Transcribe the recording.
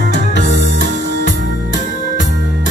(no speech)